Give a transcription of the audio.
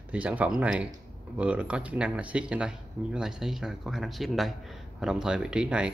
Thì sản phẩm này vừa có chức năng là siết trên đây, như chúng ta thấy là có khả năng siết trên đây, và đồng thời vị trí này.